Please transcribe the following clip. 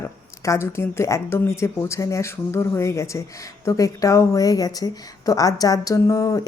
কাজু কিন্তু একদম নিচে পৌঁছায়নি আর সুন্দর হয়ে গেছে। তো কেকটাও হয়ে গেছে। তো আর যার জন্য।